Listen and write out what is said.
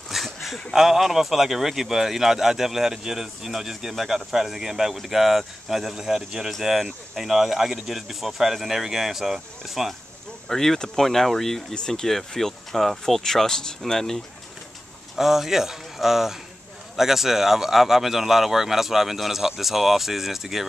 I don't know if I feel like a rookie, but I definitely had the jitters, just getting back out to practice and getting back with the guys. I definitely had the jitters there, and I get the jitters before practice in every game, so it's fun. Are you at the point now where you think you feel full trust in that knee? Yeah. Like I said, I've been doing a lot of work, man. That's what I've been doing this whole off season, is to get